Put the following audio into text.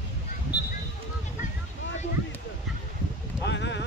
Hai, hai, hai.